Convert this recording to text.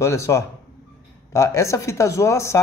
Olha só. Tá? Essa fita azul ela sai.